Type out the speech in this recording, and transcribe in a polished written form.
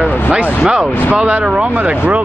Nice smell. Smell that aroma, the grilled